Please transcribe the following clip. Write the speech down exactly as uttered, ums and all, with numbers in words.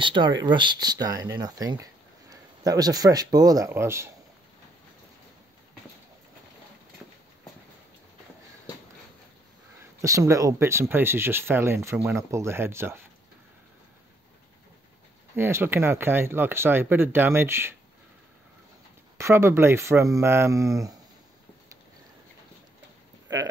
Historic rust stain in, I think. That was a fresh bore, that was. There's some little bits and pieces just fell in from when I pulled the heads off. Yeah, it's looking okay. Like I say, a bit of damage. Probably from um,